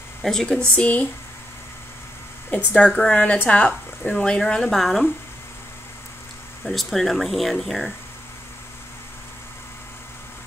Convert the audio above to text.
As you can see, it's darker on the top and lighter on the bottom. I just put it on my hand here.